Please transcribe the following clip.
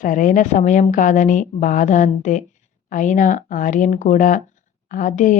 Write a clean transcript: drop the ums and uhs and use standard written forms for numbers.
సరైన సమయం కాదని బాధ అంతే. అయినా ఆర్యన్ కూడా ఆద్య.